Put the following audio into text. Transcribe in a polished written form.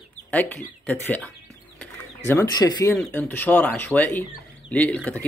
اكل، تدفئه. زي ما أنتم شايفين انتشار عشوائي للكتاكيت.